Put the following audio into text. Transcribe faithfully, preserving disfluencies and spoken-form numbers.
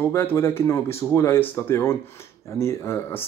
ولكنه بسهولة يستطيعون يعني.